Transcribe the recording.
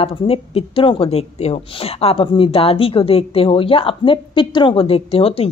आप अपने पितरों को देखते हो, आप अपनी दादी को देखते हो या अपने पितरों को देखते हो, तो।